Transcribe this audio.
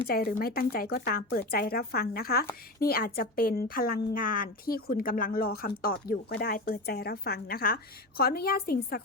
ใจหรือไม่ตั้งใจก็ตามเปิดใจรับฟังนะคะ นี่อาจจะเป็นพลังงานที่คุณกำลังรอคำตอบอยู่ก็ได้เปิดใจรับฟังนะคะ ขออนุญาตสิ่งศักดิ์